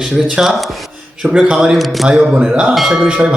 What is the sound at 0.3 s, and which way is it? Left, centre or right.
Speech, centre.